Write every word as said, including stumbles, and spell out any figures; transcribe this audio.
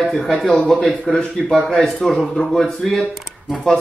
Хотел вот эти крючки покрасить тоже в другой цвет, но